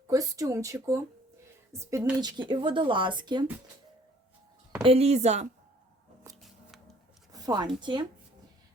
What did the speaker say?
Костюмчику, спіднички і водолазки. Еліза Фанті.